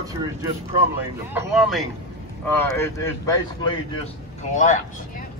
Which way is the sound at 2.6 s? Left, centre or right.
Centre.